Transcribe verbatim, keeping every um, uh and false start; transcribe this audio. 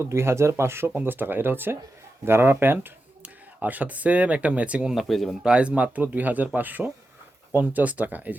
দুই হাজার পাঁচশো পঞ্চাশ টাকা। এটা হচ্ছে গারারা প্যান্ট, আর সাথে সেম একটা ম্যাচিং ওড়না পেয়ে যাবেন। প্রাইস মাত্র দুই হাজার পাঁচশো পঞ্চাশ টাকা। এই যে।